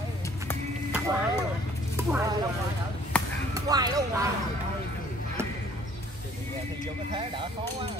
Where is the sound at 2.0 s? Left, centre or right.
Centre.